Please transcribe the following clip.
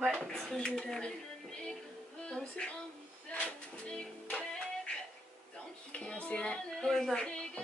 What? Who's your daddy? Let me see. Can you see that? Who is that?